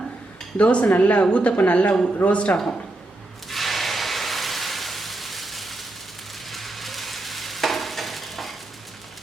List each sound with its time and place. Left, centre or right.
0.5 s a woman's voice: left
3.5 s a sound: centre
6.5 s frying: centre